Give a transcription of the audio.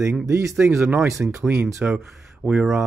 These things are nice and clean, so we're